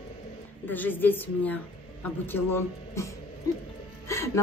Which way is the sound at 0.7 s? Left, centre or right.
Centre.